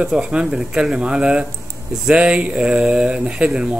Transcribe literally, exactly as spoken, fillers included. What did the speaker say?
الرحمن بنتكلم على إزاي آه، نحل المعادلة.